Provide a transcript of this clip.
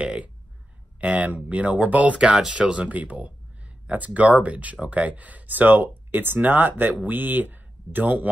And, you know, we're both God's chosen people. That's garbage, okay? So it's not that we don't